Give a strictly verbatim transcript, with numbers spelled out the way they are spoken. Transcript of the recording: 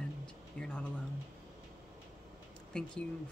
And you're not alone. Thank you.